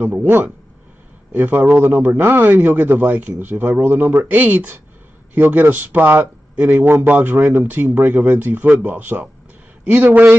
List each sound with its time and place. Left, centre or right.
0.0 s speech: right